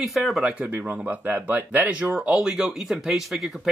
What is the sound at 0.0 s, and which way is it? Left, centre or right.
Speech, centre.